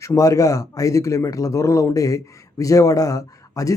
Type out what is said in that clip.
సుమారుగా 5 కిలోమీటర్ల దూరంలో ఉండే విజయవాడ అజిత్.